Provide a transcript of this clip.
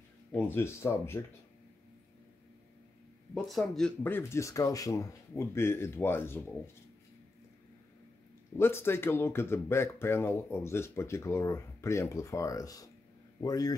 on this subject, but some brief discussion would be advisable. Let's take a look at the back panel of this particular preamplifiers, where you